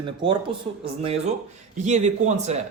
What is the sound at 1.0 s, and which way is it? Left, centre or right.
A man's voice, centre.